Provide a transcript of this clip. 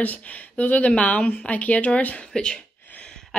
Those are the Malm IKEA drawers, which I